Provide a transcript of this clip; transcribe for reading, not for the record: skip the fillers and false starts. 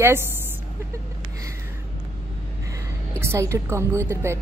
Yes, excited combo इधर बैठ।